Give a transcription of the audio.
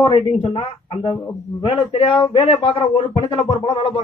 Writing சொன்னா அந்த வேலை தெரியாத வேலையை பார்க்குற ஒரு பணித்தள பொறுப்பெல்லாம் வேலை.